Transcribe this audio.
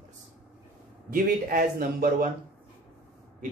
Give it as number 1.